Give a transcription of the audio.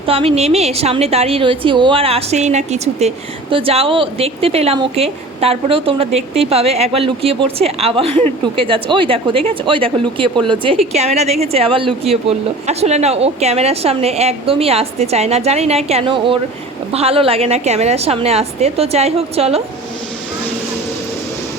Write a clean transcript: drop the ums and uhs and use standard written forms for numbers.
তো আমি নেমে সামনে দাঁড়িয়ে রয়েছি, ও আর আসেই না কিছুতে। তো যাও দেখতে পেলাম ওকে, তারপরেও তোমরা দেখতেই পাবে একবার লুকিয়ে পড়ছে আবার ঢুকে যাচ্ছে। ওই দেখো, দেখেছো, ওই দেখো লুকিয়ে পড়লো, যে ক্যামেরা দেখেছে আবার লুকিয়ে পড়লো। আসলে না ও ক্যামেরার সামনে একদমই আসতে চায় না, জানি না কেন ওর ভালো লাগে না ক্যামেরার সামনে আসতে। তো যাই হোক চলো।